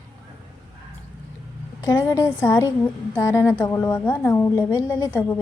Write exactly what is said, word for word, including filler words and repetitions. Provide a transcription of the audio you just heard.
ಕೆಳಗಡೆ ಸಾರಿ ದಾರನ ತಗೊಳ್ಳುವಾಗ ನಾವು ಲೆವೆಲಲ್ಲಿ ತಗೋಬೇಕು.